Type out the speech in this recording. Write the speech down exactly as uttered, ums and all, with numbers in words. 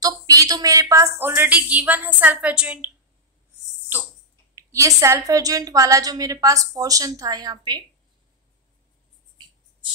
तो P तो मेरे पास ऑलरेडी गिवन है सेल्फ एडजॉइंट, तो ये सेल्फ एडजॉइंट वाला जो मेरे पास पोर्शन था यहाँ पे।